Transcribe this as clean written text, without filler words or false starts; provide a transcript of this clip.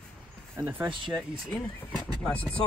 And the first chair is in, nice and solid.